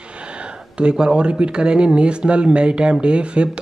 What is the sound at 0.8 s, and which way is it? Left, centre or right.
Speech, right.